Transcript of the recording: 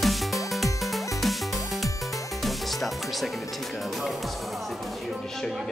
I want to stop for a second to take a look at this one exhibit here and just show you guys.